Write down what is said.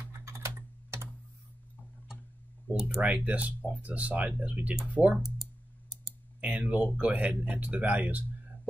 We'll drag this off to the side as we did before, and we'll go ahead and enter the values.